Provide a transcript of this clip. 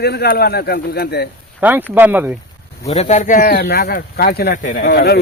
కాలువ కంకులు అంతే. Thanks బామ్మది. గొర్రె తలకాయ మేక కాల్చినట్టేనా?